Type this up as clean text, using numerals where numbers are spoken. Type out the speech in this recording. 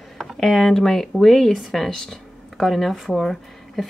And my whey is finished. Got enough for a